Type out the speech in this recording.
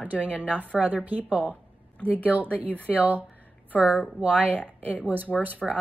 Doing enough for other people, the guilt that you feel for why it was worse for